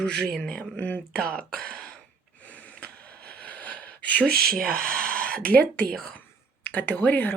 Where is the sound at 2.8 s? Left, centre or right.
Left.